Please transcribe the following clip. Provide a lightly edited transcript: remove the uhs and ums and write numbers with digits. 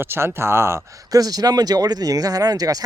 좋지 않다. 그래서 지난번 제가 올렸던 영상 하나는 제가